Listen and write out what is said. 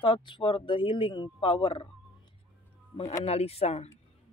Thoughts for the Healing Power. Menganalisa.